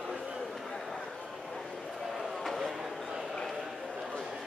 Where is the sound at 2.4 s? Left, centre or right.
Centre.